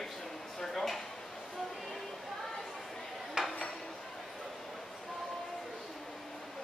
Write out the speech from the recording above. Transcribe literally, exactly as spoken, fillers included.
And start going.